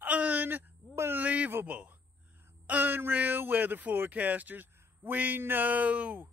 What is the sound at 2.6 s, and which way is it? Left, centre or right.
Speech, right.